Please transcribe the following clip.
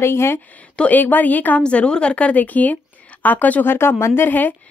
रही है, तो एक बार ये काम जरूर कर कर देखिए। आपका जो घर का मंदिर है।